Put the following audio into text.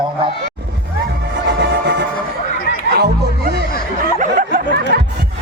ครับ เอาตัวนี้